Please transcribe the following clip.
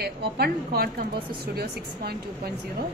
Open Code Composer Studio 6.2.0.